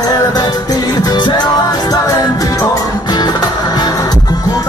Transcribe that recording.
Helvettiin, sellaista lempi on. Kun kulta.